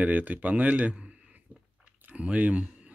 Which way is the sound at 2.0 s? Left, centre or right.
Centre.